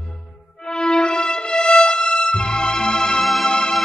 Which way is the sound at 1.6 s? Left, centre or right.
Left.